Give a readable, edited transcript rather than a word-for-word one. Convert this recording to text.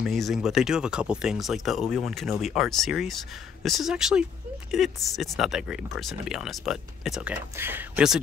Amazing, but they do have a couple things like the Obi-Wan Kenobi art series. This is actually, it's not that great in person, to be honest, but it's okay. We also